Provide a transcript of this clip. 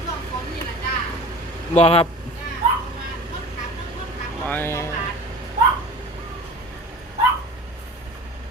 ช่วงฝนนี่แหละจ้า บ่ครับ จ้าประมาณคนขับทั้งคนขับ ไม่ คนขับ